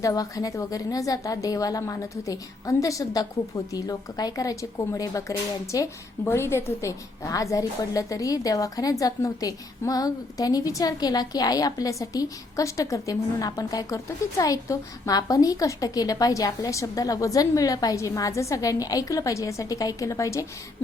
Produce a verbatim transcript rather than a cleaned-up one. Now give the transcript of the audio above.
दवाखान्यात वगैरे न जाता देवाला मानत होते. अंधश्रद्धा खूप होती. लोक काय करायचे? कोंबडे, बकरे यांचे बळी देत होते. आजारी पडलं तरी दवाखान्यात जात नव्हते. मग त्यांनी विचार केला की आई आपल्यासाठी कष्ट करते, म्हणून आपण काय करतो? तिचं ऐकतो. मग आपणही कष्ट केलं पाहिजे, आपल्या शब्दाला वजन मिळलं पाहिजे, माझं सगळ्यांनी ऐकलं पाहिजे. यासाठी काय केलं पाहिजे?